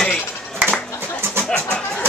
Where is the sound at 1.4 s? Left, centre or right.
Left.